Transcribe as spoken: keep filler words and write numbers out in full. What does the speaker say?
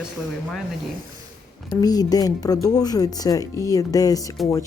Щасливий, маю надію. Мій день продовжується, і десь о